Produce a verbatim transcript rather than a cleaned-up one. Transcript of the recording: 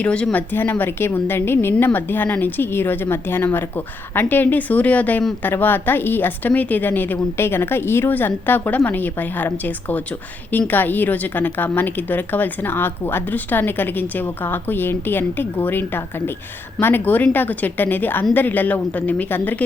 ఈరోజు మధ్యాహ్నం వరకే ఉందండి. నిన్న మధ్యాహ్నం నుంచి ఈ రోజు మధ్యాహ్నం వరకు అంటే అండి, సూర్యోదయం తర్వాత ఈ అష్టమి తిథి అనేది ఉంటే గనక ఈ రోజు అంతా కూడా మనం ఈ పరిహారం చేసుకోవచ్చు. ఇంకా ఈ రోజు కనుక మనకి దొరకవలసిన ఆకు, అదృష్టాన్ని కలిగించే ఒక ఆకు ఏంటి అంటే గోరింటాకండి. మన గోరింటాకు చెట్టు అనేది అందరి ఇళ్లలో ఉంటుంది. మీకు అందరికీ.